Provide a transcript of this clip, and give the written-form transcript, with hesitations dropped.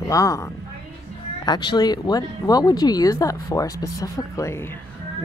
Long. Actually, what would you use that for specifically?